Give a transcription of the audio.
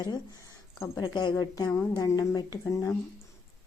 కొబ్బరికాయ కొట్టాము, దండం పెట్టుకున్నాము.